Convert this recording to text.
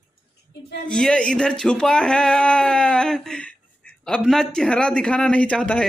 ये इधर छुपा है, अपना चेहरा दिखाना नहीं चाहता है।